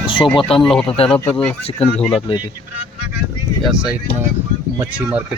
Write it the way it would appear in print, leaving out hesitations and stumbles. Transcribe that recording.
सोबत आणला होता त्याला, तर चिकन घेऊ लागले ते. या साईडनं मच्छी मार्केट.